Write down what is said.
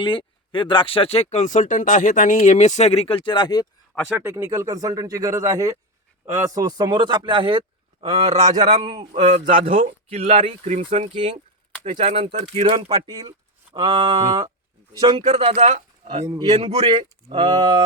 हे द्राक्षाचे कन्सल्टंट आहेत आणि MSc agriculture आहेत. अशा टेक्निकल कन्सल्टंटची गरज आहे. समोरच आपले आहेत राजाराम जाधव, किल्लारी, क्रिम्सन किंग, त्याच्यानंतर किरण पाटील, शंकरदादा येनगुरे.